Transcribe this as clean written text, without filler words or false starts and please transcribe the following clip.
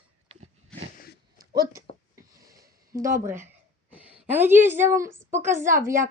От добре. Я надіюсь, я вам показав, як.